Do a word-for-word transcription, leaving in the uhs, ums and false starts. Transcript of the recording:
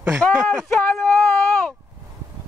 Ah, le salaud!